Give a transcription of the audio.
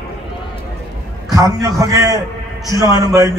강력하게 주장하는 바입니다.